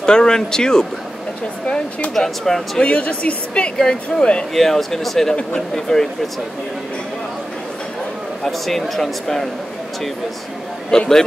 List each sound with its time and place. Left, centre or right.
0.0 s speech: centre
2.1 s speech: centre
2.8 s speech: left
4.6 s speech: centre
8.5 s speech: centre
10.9 s speech: centre